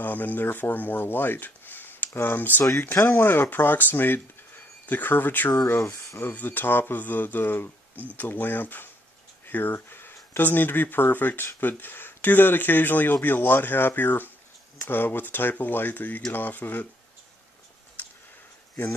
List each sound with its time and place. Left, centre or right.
0.0 s speech: left
5.5 s speech: left
6.1 s speech: left